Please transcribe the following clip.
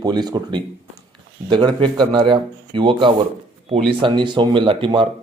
Police कोठडी. दगडफेक करणाऱ्या युवकावर पोलिसांनी सौम्य लाठीमार.